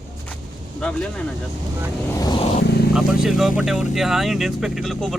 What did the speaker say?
दाबले नाही ना जास्त. आपण शिरगाव पट्ट्यावरती हा Indian spectacle cobra.